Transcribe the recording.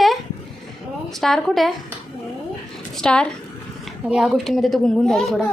Star कुठे आहे? Star. अरे, या गोष्टींमध्ये तो गुंगून राहील थोडा.